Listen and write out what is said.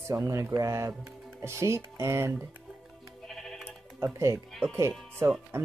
So I'm gonna grab a sheep and a pig. Okay, so I'm